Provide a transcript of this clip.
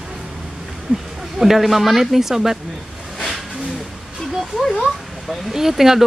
Udah 5 menit nih sobat. 30? Iya, tinggal.